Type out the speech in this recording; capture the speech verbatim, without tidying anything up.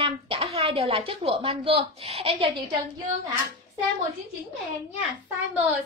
Cả hai đều là chất lụa mango. Em chào chị Trần Dương ạ. À. Sale một chín chín ngàn nha, size M.